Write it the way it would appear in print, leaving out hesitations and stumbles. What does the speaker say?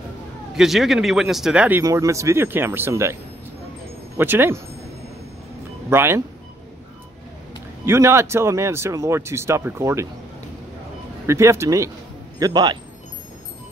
Because you're going to be witness to that even more than this video camera someday. What's your name? Brian? You not tell a man to serve the Lord to stop recording. Repeat after me. Goodbye.